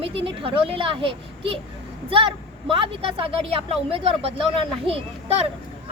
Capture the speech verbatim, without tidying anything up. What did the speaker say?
समितीने ठरवलेलं आहे की जर महाविकास आघाडी आपला उमेदवार बदलवणार नाही तर.